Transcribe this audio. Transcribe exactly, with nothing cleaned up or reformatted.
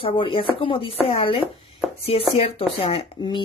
Sabor. Y así como dice Ale, sí es cierto, o sea, mi